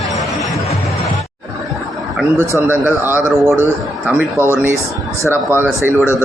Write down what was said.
அன்பு சொந்தங்கள் ஆதரவோடு தமிழ் பவர் நியூஸ் சிறப்பாக செயல்படுவதற்கு.